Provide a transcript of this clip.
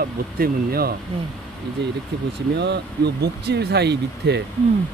못되면요. 네. 이제 이렇게 보시면 요 목질 사이 밑에.